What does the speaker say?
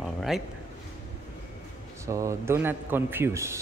Alright. So do not confuse.